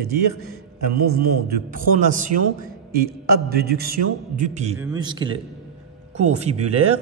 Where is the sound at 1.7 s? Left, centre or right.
Right.